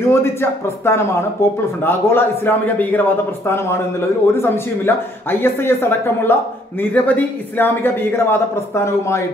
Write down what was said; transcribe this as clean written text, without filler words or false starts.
നിരോധിച്ച പ്രസ്ഥാനമാണ് popular front. ആഗോള ഇസ്ലാമിക ഭീകരവാദ പ്രസ്ഥാനമാണ് എന്നുള്ളതിൽ ഒരു സംശയവുമില്ല. ISIS അടക്കമുള്ള നിരവധി ഇസ്ലാമിക ഭീകരവാദ പ്രസ്ഥാനവുമായിട്ട്